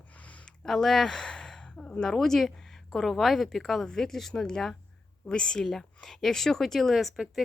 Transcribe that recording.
Але в народі коровай випікали виключно для весілля. Якщо хотіли спекти